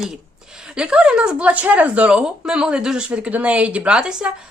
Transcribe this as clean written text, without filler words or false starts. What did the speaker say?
Лікарня у нас була через дорогу, ми могли дуже швидко до неї дібратися.